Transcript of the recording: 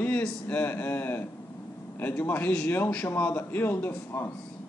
Paris é de uma região chamada Île-de-France.